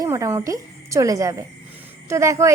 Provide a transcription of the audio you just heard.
মোটামুটি চলে যাবে। তো দেখো।